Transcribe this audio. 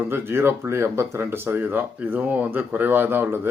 வந்து 0.82%. இதுவும் வந்து குறைவாக தான் உள்ளது.